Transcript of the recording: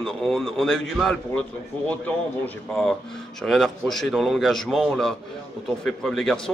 On a eu du mal pour autant, bon, j'ai rien à reprocher dans l'engagement là dont on fait preuve les garçons.